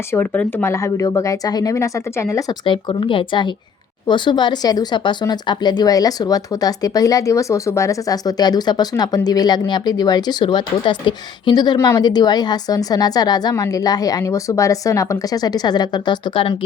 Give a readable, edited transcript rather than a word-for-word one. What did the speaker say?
शेवटपर्यंत तुम्हाला हा व्हिडिओ बघायचा आहे. नवीन असाल तर चॅनलला सबस्क्राईब करून घ्यायचा आहे. वसुबारस या दिवसापासूनच आपल्या दिवाळीला सुरुवात होत असते. पहिला दिवस वसुबारसच असतो. त्या दिवसापासून आपण दिवे लागणे आपली दिवाळीची सुरुवात होत असते. हिंदू धर्मामध्ये दिवाळी हा सण सणाचा राजा मानलेला आहे आणि वसुबारस सण आपण कशासाठी साजरा करत असतो? कारण की.